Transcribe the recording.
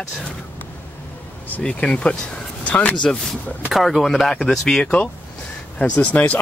So you can put tons of cargo in the back of this vehicle. Has this nice